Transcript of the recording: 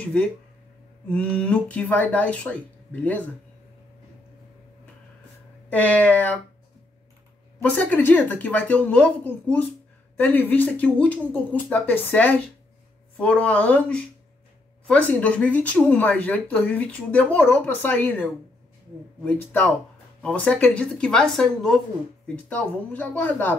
Ver no que vai dar isso aí, beleza? Você acredita que vai ter um novo concurso, tendo em vista que o último concurso da PCERJ foram há anos, foi assim, em 2021, mas já em 2021 demorou para sair, né, o edital. Mas você acredita que vai sair um novo edital? Vamos aguardar.